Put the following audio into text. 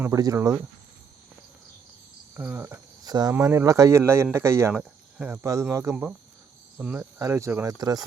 പിടിച്ചിട്ടുള്ളത്. സാമാന്യമുള്ള കൈയല്ല, എന്റെ കൈയാണ്. അപ്പോൾ അത് നോക്കുമ്പോൾ ഒന്ന് ആലോചിച്ച് നോക്കണം എത്ര.